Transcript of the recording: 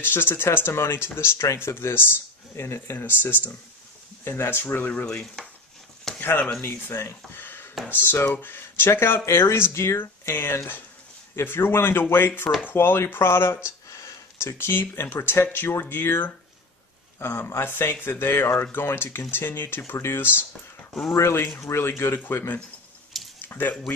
It's just a testimony to the strength of this in a system. And that's really, really kind of a neat thing. So check out AresGear, and if you're willing to wait for a quality product to keep and protect your gear, I think that they are going to continue to produce really, really good equipment that we